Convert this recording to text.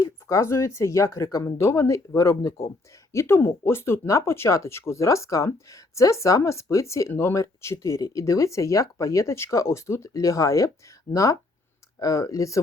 Вказується як рекомендований виробником. І тому ось тут на початочку зразка це саме спиці номер 4. І дивіться, як паєточка ось тут лягає на ліцеву.